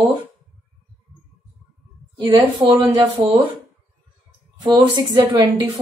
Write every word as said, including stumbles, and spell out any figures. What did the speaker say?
इधर four one जा four, four six जा ट्वेंटी।